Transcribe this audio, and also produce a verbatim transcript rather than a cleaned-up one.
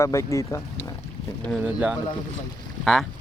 Bike dito. Nanonood lang ako. Ha?